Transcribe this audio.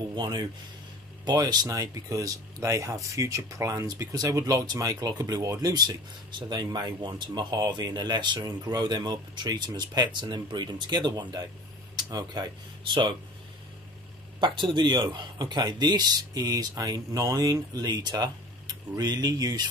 Want to buy a snake because they have future plans, because they would like to make like a blue-eyed Lucy, so they may want a Mojave and a Elesa and grow them up, treat them as pets, and then breed them together one day. Okay, so back to the video. Okay, this is a 9 litre really useful.